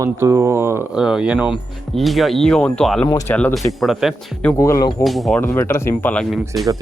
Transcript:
ಅಂತೂ ಏನು ಈಗ ಅಂತೂ ಆಲ್ಮೋಸ್ಟ್ ಎಲ್ಲದು ಸಿಕ್ಬಿಡುತ್ತೆ. ನೀವು ಗೂಗಲ್ ಹೋಗಿ ಹೊಡೆದು ಬಿಟ್ಟರೆ ಸಿಂಪಲಾಗಿ ನಿಮ್ಗೆ ಸಿಗುತ್ತೆ.